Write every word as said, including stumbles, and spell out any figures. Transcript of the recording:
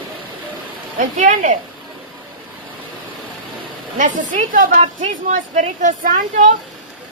¿Entiende? Necesito bautismo Espíritu Santo.